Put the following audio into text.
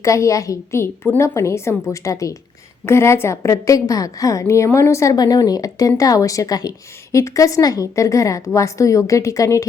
काही आहे ती पूर्णपणे संपुष्टात येईल. घराचा प्रत्येक भाग हा नियमानुसार बनवणे अत्यंत आवश्यक आहे. इतकंच नाही तर घरात वास्तू योग्य ठिकाणी.